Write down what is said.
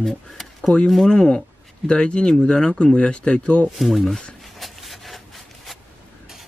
こういうものも大事に無駄なく燃やしたいと思います。